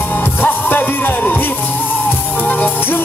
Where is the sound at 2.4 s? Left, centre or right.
Left.